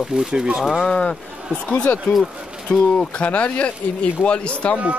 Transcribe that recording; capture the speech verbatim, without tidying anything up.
Mucho hibiscus. Ah, scusa, tu, tu Canaria in igual Istanbul.